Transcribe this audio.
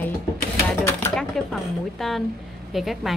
Và được cắt cái phần mũi tên thì các bạn.